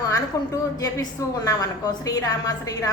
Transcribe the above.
అనుకుంటూ జపిస్తూ ఉన్నామనుకో, శ్రీరామ శ్రీరామ.